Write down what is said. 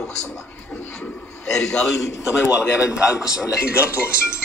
Ka socdaa Ceerigaabo inuu damay waa laga yaabaa imika aanu ka socon, laakiin galabta waa ka socda.